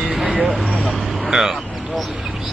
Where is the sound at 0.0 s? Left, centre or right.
Centre.